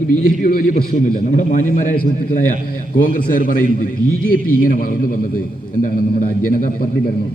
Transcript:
BJPയോട് വലിയ പ്രശ്നമൊന്നുമില്ല. നമ്മുടെ മാന്യന്മാരായ സുഹൃത്തുക്കളായ കോൺഗ്രസ്സുകാർ പറയുന്നത് BJP ഇങ്ങനെ വളർന്നു വന്നത് എന്താണ്? നമ്മുടെ ജനതാ പാർട്ടി ഭരണം.